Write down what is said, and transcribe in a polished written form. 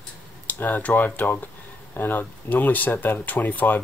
drive dog, and I normally set that at 25